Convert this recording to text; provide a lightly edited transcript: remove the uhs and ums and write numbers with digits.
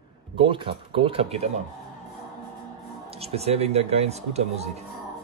Gold Cup. Gold Cup geht immer. Speziell wegen der geilen Scooter-Musik.